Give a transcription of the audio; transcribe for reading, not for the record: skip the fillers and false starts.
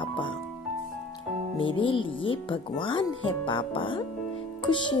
पापा, मेरे लिए भगवान है पापा, खुशी।